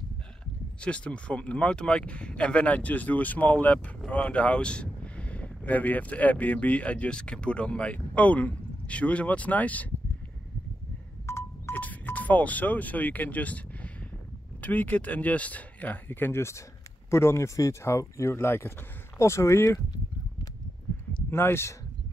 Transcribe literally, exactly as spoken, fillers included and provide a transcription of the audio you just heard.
System from the mountain bike, and when I just do a small lap around the house where we have the Airbnb, I just can put on my own shoes. And what's nice, it, it falls so, so you can just tweak it and just, yeah, you can just put on your feet how you like it. Also here, nice.